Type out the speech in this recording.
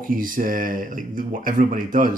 Like what everybody does.